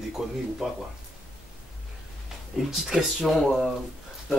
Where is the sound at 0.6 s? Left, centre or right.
Centre.